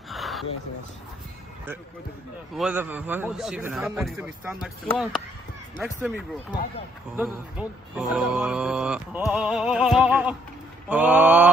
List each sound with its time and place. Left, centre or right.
0.1 s a sound: centre
2.5 s speech: centre
7.2 s speech: centre